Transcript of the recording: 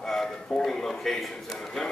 The polling locations and a